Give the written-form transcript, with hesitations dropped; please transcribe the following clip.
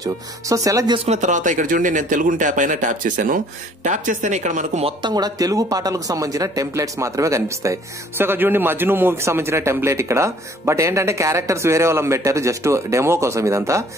So select చేసుకున్న తర్వాత ఇక్కడ చూడండి, నేను తెలుగు ట్యాప్ అయినా ట్యాప్ చేశాను. ట్యాప్ చేస్తేనే ఇక్కడ మనకు మొత్తం కూడా తెలుగు పాటలకు సంబంధించిన టెంప్లెట్స్ మాత్రమే కనిపిస్తాయి. సో ఇక్కడ చూడండి, మజ్ను మూవీకి సంబంధించిన టెంప్లెట్ ఇక్కడ. బట్ ఏంటంటే క్యారెక్టర్స్ వేరే వాళ్ళని పెట్టారు, జస్ట్ డెమో కోసం ఇదంతా.